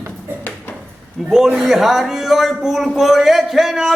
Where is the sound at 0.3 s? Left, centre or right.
Right.